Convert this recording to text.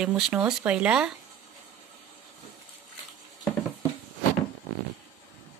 मुछ्नुहोस् पहिला।